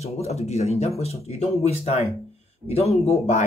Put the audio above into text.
What you have to do is that in JAMB question, you don't waste time. You don't go by.